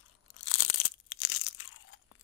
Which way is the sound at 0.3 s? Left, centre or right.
Left.